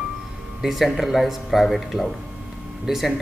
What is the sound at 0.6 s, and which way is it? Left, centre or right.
A man's voice, centre.